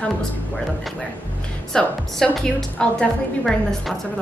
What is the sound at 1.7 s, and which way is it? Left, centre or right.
A woman's voice, centre.